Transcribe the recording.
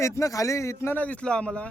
इथनं खाली इथनं नाही दिसलो आम्हाला.